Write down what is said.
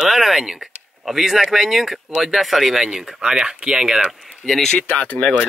Na merre menjünk? A víznek menjünk, vagy befelé menjünk? Várjál, kiengedem. Ugyanis itt álltunk meg, ahogy